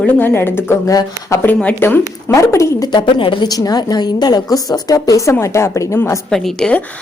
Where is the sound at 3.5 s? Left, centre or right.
Left.